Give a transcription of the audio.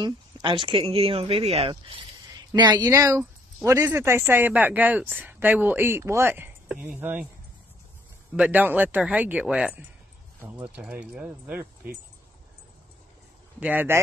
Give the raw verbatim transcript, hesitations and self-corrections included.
I just couldn't get him on video. Now, you know, what is it they say about goats? They will eat what? Anything. But don't let their hay get wet. Don't let their hay go. They're picky. Yeah, they.